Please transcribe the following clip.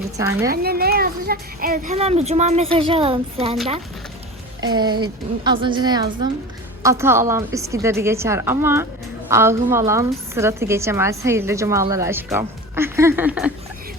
Bir tane. Anne ne yazacak? Evet, hemen bir cuma mesajı alalım senden. Az önce ne yazdım? Ata alan Üsküdar'ı geçer ama ahım alan sıratı geçemez. Hayırlı cumalar aşkım.